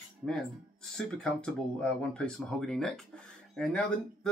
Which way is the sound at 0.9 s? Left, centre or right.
Centre.